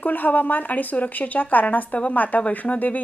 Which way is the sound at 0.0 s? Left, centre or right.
Left.